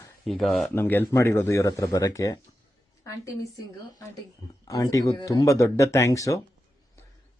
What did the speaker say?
ಈಗ ನಮ್ಗೆ ಹೆಲ್ಪ್ ಮಾಡಿರೋದು ಇವ್ರ ಹತ್ರ ಬರೋಕ್ಕೆ. Aunty missing, aunty. ಆಂಟಿಗೂ ತುಂಬ ದೊಡ್ಡ thanks.